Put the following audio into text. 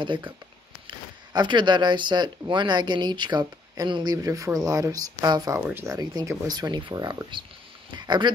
Cup. After that, I set one egg in each cup and leave it for a lot of hours. That I think it was 24 hours. After